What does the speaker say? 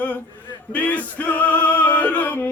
Biz Kırım.